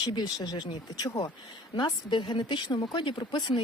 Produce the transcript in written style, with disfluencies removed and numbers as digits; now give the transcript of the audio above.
Ще більше жирніти. Чого? У нас в генетичному коді прописано.